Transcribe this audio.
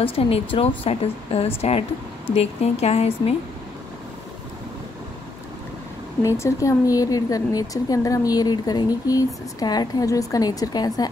First है nature of stat, देखते हैं क्या है इसमें। नेचर के अंदर हम ये रीड करेंगे कि स्टैट है जो इसका नेचर कैसा है।